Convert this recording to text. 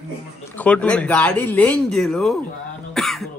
ખોટું નહીં. ગાડી લઈને ગયેલો.